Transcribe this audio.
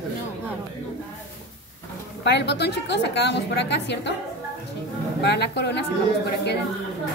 No. Para el botón, chicos, sacábamos por acá, ¿cierto? Para la corona sacamos por aquí adentro.